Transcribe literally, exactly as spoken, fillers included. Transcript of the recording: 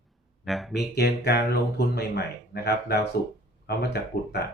นะมีเกณฑ์การลงทุนใหม่ๆนะครับ ดาวศุกร์เขามาจากปุตตะ